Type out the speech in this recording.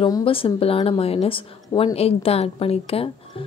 ரொம்ப சிம்பிளான mayonnaise. 1 egg தான் ஆட் பண்ணியிருக்கேன்.